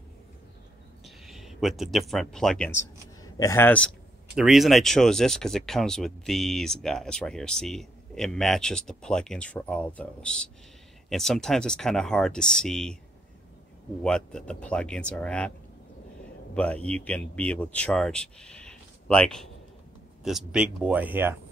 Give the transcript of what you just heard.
With the different plugins. It has, the reason I chose this because it comes with these guys right here. See, it matches the plugins for all those. And sometimes it's kind of hard to see what the plugins are at, but you can be able to charge like this big boy here.